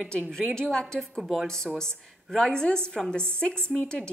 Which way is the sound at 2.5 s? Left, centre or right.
Centre.